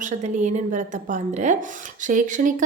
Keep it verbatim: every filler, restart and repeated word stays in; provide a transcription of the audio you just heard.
ಅಂಶದಲ್ಲಿ ಏನೇನು ಬರುತ್ತಪ್ಪ ಅಂದರೆ ಶೈಕ್ಷಣಿಕ.